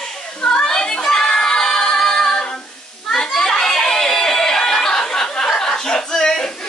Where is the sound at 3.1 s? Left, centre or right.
Centre.